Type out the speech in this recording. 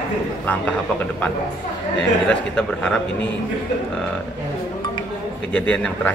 Langkah apa ke depan? Ya, yang jelas kita berharap ini kejadian yang terakhir.